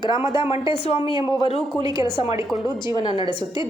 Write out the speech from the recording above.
ಗ್ರಾಮದ ಮಂಟೇಸ್ವಾಮಿ ಎಂಬುವರು ಕೂಲಿ ಕೆಲಸ ಮಾಡಿಕೊಂಡು ಜೀವನ ನಡೆಸುತ್ತಿದ್ದು.